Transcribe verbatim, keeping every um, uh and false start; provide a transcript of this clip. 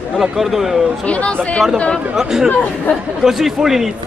Non d'accordo, sono Io non d'accordo sento. Con... Così fu l'inizio.